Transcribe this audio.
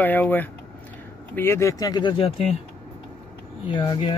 आया हुआ है। अब ये देखते हैं किधर जाते हैं। ये आ गया।